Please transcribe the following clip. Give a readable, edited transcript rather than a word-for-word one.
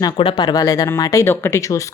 కూడా పర్వాలేదన్నమాట. ఇది ఒక్కటి చూసుకో.